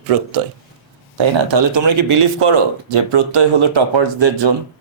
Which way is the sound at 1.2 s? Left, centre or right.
Right.